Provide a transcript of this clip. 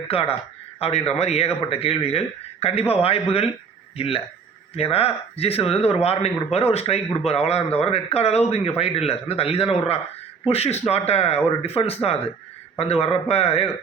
கார்டா அப்படின்ற மாதிரி ஏகப்பட்ட கேள்விகள். கண்டிப்பாக வாய்ப்புகள் இல்லை. ஏன்னா விஜய் சேதுபதி வந்து ஒரு வார்னிங் கொடுப்பாரு, ஒரு ஸ்ட்ரைக் கொடுப்பாரு, அவ்வளோதான். தவிர ரெட் கார்டு அளவுக்கு இங்கே ஃபைட் இல்லை. வந்து தள்ளி தானே விட்றான். Push is not a ஒரு டிஃபென்ஸ் தான் அது. வந்து வர்றப்ப.